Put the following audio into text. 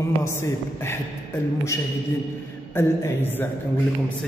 نصيب أحد المشاهدين الأعزاء. كنقول لكم.